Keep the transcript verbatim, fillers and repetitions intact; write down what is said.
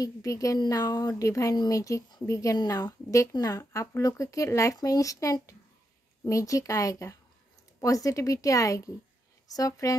Begin now, divine magic begin now. देखना आप लोगों के लाइफ में इंस्टेंट मैजिक आएगा, पॉजिटिविटी आएगी। So friends.